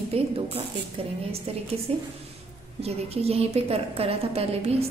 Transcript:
पे 2 का 1 करेंगे इस तरीके से। ये देखिए यहीं पे करा था पहले भी।